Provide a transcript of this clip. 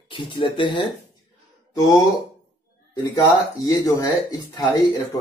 खींच लेते हैं। तो इनका ये जो है स्थायी।